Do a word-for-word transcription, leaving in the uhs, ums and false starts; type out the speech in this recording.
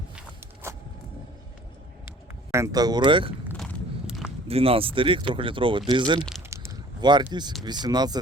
Touareg, дванадцятий рік, трьохлітровий дизель, вартість вісімнадцять.